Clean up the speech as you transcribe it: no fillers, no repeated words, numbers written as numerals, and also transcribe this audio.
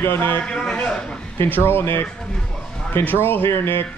Go, Nick. Control, Nick. Control here, Nick.